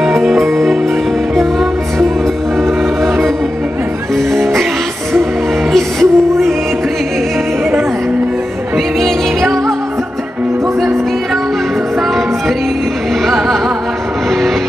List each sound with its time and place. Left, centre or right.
1.3 s music: centre
5.7 s music: centre
9.0 s music: centre